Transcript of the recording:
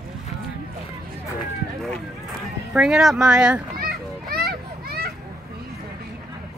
Bring it up, Maya.